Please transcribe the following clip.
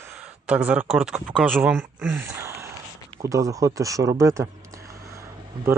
Так, зараз коротко покажу вам, куди заходити, що робити.